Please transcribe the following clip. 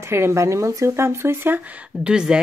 Atëherë mbani mend si u tha mësuesja? 40.